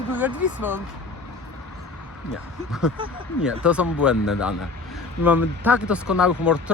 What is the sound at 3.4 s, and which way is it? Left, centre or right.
Speech, centre.